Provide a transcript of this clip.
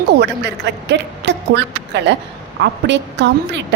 உங்கள் உடம்புல இருக்கிற கெட்ட கொழுப்புக்களை அப்படியே கம்ப்ளீட்டாக.